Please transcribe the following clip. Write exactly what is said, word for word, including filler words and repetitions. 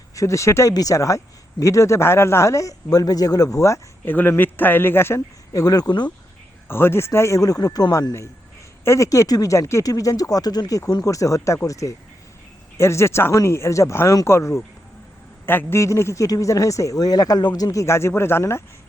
শুধু সেটাই বিচার হয়। ভিডিওতে ভাইরাল না হলে বলবে যে এগুলো ভুয়া, এগুলো মিথ্যা এলিগেশন, এগুলোর কোনো হদিস নাই, এগুলোর কোনো প্রমাণ নেই। এই যে কেটু বিজান, কেটু বিজান যে কতজনকে খুন করছে, হত্যা করছে, এর যে চাহনি, এর যে ভয়ঙ্কর রূপ, এক দুই দিনে কি কেটু বিজান হয়েছে? ওই এলাকার লোকজন কি গাজীপুরে জানে না?